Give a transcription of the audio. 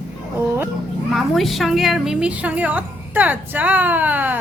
ও মামুর সঙ্গে আর মিমির সঙ্গে অত্যাচার।